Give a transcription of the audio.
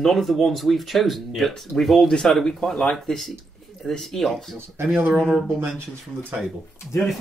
None of the ones we've chosen, but we've all decided we quite like this EOS. Any other honourable mentions from the table? The only